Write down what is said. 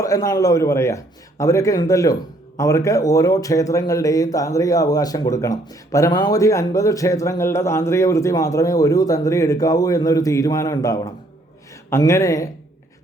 എന്നാണല്ലോ അവർ പറയുക. അവരൊക്കെ ഉണ്ടല്ലോ. അവർക്ക് ഓരോ ക്ഷേത്രങ്ങളുടെയും താന്ത്രിക അവകാശം കൊടുക്കണം. പരമാവധി 50 ക്ഷേത്രങ്ങളുടെ താന്ത്രിക വൃത്തി മാത്രമേ ഒരു തന്ത്രി എടുക്കാവൂ എന്നൊരു തീരുമാനം ഉണ്ടാവണം. അങ്ങനെ.